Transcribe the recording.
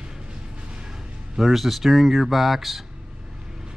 There's the steering gear box.